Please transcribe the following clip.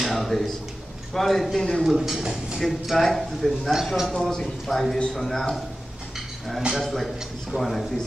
Nowadays. Probably I think they will get back to the natural colors in 5 years from now, and that's like it's going like this.